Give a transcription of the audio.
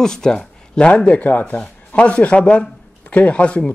دروستە لە هەندێک کاتە حەذفی خەبەر بکەی حەذفی.